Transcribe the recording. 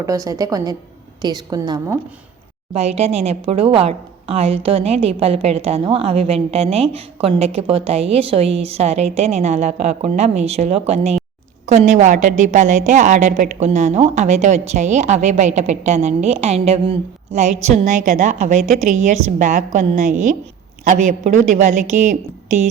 Photos అయితే కొన్ని తీసుకున్నాము. బయట నేను ఎప్పుడూ ఆయిల్తోనే దీపాలు పెడతాను, అవి వెంటనే కొండెక్కిపోతాయి. సో ఈసారి అయితే నేను అలా కాకుండా మీషోలో కొన్ని కొన్ని వాటర్ దీపాలు అయితే ఆర్డర్ పెట్టుకున్నాను. అవైతే వచ్చాయి, అవే బయట పెట్టానండి. అండ్ లైట్స్ ఉన్నాయి కదా, అవైతే 3 ఇయర్స్ బ్యాక్ కొన్నాయి. అవి ఎప్పుడూ దివాళీకి.